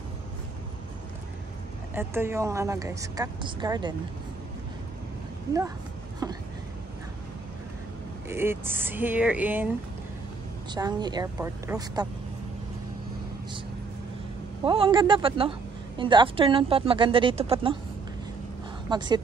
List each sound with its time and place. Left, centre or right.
2.0 s speech: centre
8.3 s speech: centre
10.7 s speech: centre
14.6 s speech: centre
18.9 s speech: centre